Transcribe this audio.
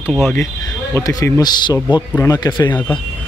तो वो आगे बहुत ही फेमस और बहुत पुराना कैफ़े है यहाँ का।